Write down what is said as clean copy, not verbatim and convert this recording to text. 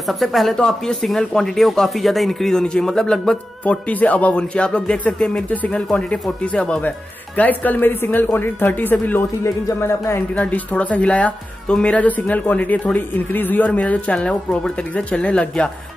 सबसे पहले तो आपकी जो सिग्नल क्वांटिटी है वो काफी ज्यादा इंक्रीज होनी चाहिए, मतलब लगभग 40 से अबव होनी चाहिए। आप लोग देख सकते हैं मेरी जो सिग्नल क्वांटिटी 40 से अबव है। गाइस कल मेरी सिग्नल क्वांटिटी 30 से भी लो थी, लेकिन जब मैंने अपना एंटीना डिश थोड़ा सा हिलाया तो मेरा जो सिग्नल क्वांटिटी है थोड़ी इंक्रीज हुई और मेरा जो चैनल है वो प्रॉपर तरीके से चलने लग गया।